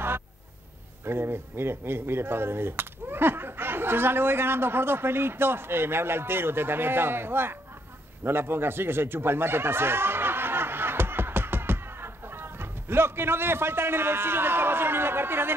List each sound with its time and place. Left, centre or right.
1.0 s speech: right